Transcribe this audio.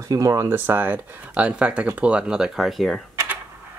A few more on this side. In fact, I could pull out another card here.